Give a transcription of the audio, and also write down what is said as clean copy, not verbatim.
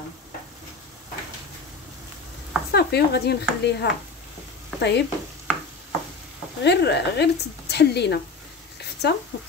صافي وغادي نخليها طيب غير تحلينا الكفتة.